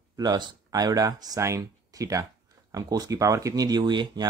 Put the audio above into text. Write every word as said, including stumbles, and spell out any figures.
Plus iota sine theta. हमको उसकी power कितनी दी हुई है यहाँ?